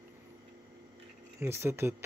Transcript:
Niestety.